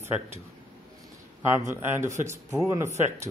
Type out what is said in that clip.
Effective. And if it's proven effective,